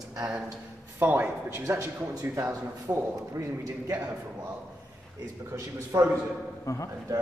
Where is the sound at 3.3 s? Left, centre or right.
Right.